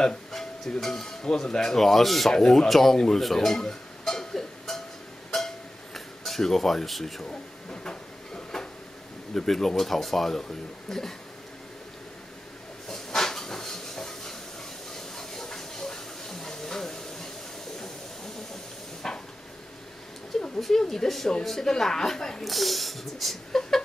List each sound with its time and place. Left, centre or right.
0.3 s speech: centre
1.8 s speech: centre
2.3 s speech: centre
3.2 s music: centre
5.9 s speech: centre
7.2 s a sound: left
9.3 s speech: centre
12.8 s a sound: centre
19.0 s a sound: centre
20.3 s a sound: centre
21.5 s speech: centre
22.4 s speech: centre